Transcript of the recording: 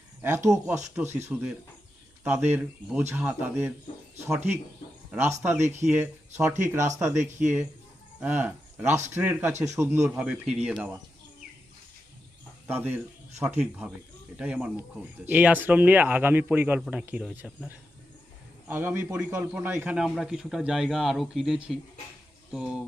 এত কষ্ট শিশুদের, তাদের বোঝা, তাদের সঠিক রাস্তা দেখিয়ে, হ্যাঁ, রাষ্ট্রের কাছে সুন্দরভাবে ফিরিয়ে দেওয়া তাদের সঠিকভাবে, এটাই আমার মুখ্য উদ্দেশ্য। এই আশ্রম নিয়ে আগামী পরিকল্পনা কি রয়েছে আপনার? আগামী পরিকল্পনা, এখানে আমরা কিছুটা জায়গা আরও কিনেছি, তো।